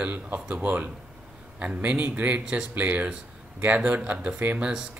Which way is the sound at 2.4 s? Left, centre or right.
Centre.